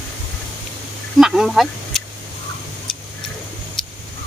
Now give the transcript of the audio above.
Mặn mà thấy.